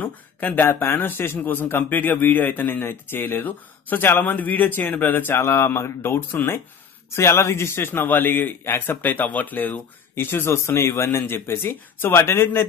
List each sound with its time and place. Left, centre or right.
0.0 s speech: left
5.3 s a man's voice: left